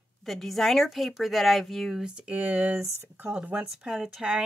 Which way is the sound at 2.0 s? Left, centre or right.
Right.